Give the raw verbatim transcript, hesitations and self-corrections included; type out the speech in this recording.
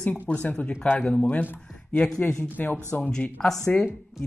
cinco por cento de carga no momento. E aqui a gente tem a opção de A C e